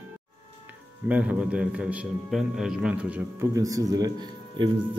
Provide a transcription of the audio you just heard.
Merhaba değerli kardeşlerim, ben Ercüment Hoca. Bugün sizlere evinizde